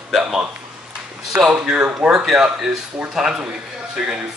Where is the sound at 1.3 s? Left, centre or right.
Right.